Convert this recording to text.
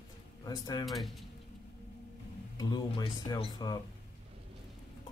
Last time I blew myself up.